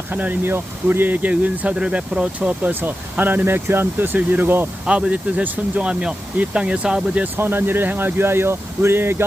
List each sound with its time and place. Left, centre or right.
0.1 s speech: right
2.6 s speech: right
4.9 s speech: centre
7.3 s speech: right